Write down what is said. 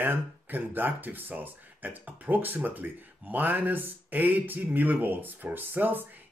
Than conductive cells at approximately minus 80 millivolts for cells.